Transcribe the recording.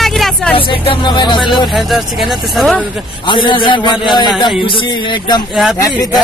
लागिरहेछ? एकदम रमाइलो, फ्यान्टास्टिक हैन? त्यसमा एकदम खुसी, एकदम ह्याप्पी।